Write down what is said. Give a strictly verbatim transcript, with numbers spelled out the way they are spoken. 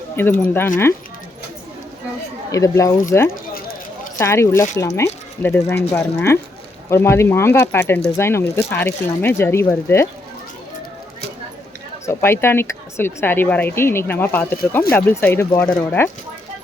இது முந்தான, இது ப்ளவுஸு. Saree உள்ள ஃபுல்லாமே இந்த டிசைன் பாருங்கள். ஒரு மாதிரி மாங்காய் பேட்டர்ன் டிசைன் உங்களுக்கு. Saree ஃபுல்லாமே ஜரி வருது. ஸோ பைத்தானிக் silk saree variety இன்றைக்கி நம்ம பார்த்துட்ருக்கோம், டபுள் சைடு பார்டரோட.